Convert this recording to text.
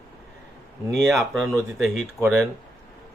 নিয়ে আপনারা নদীতে হিট করেন।